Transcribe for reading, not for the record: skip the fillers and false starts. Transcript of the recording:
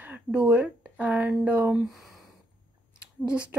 Do it and just.